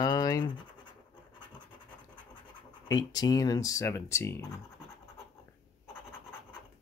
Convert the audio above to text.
9, 18, and 17.